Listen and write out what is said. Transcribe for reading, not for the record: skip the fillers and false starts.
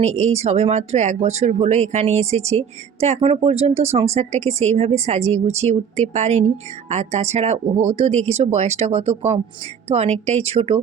এই সবেমাত্র 1 বছর হলো এখানে এসেছে, তো এখনও পর্যন্ত সংসারটাকে সেইভাবে সাজিয়ে গুছিয়ে উঠতে পারেনি। আর তাছাড়া ও তো দেখেছো বয়সটা কত কম, তো অনেকটাই ছোট।